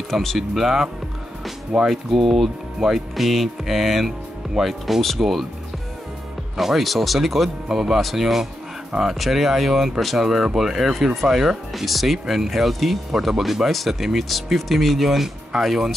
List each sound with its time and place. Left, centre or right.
0.1 s speech: centre
1.9 s speech: centre
6.5 s speech: centre